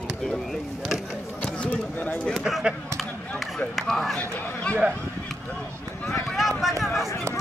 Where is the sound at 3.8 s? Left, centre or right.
Centre.